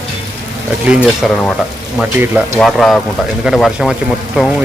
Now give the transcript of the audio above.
Clean చేస్తారనమాట. మట్టి ఇట్లా వాటర్ ఆగకుండా, ఎందుకంటే వర్షం వచ్చి మొత్తం.